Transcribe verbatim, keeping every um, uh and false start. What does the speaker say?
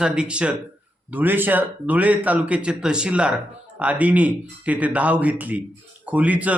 अधीक्षक, धुळे शहर धुळे तालुक्याचे तहसीलदार आदींनी तेथे धाव घेतली. खोलीचं.